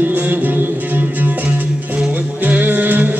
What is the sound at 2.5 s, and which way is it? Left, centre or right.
Music, right.